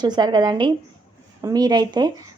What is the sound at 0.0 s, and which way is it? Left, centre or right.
A woman's voice, centre.